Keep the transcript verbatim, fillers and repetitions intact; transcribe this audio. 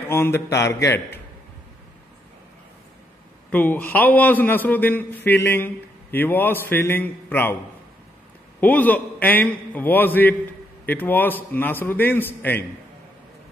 On the target. Two. How was Nasruddin feeling? He was feeling proud. Whose aim was it? It was Nasruddin's aim.